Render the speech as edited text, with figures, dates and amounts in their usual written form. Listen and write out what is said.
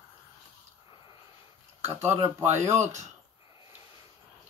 Который поет.